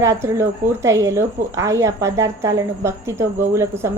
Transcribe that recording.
నవరాత్రులు పూర్తయ్యేలోపు ఆయా పదార్థాలను భక్తితో గోవులకు.